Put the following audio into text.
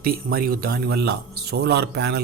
మరియు దానివల్ల solar panel.